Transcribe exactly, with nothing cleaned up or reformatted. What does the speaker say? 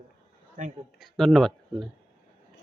Thank you. ধন্যবাদ।